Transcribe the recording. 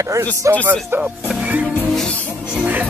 It's so messed up.